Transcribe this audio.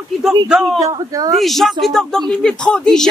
Qui dorment dehors, des gens qui dorment dans les métros, des.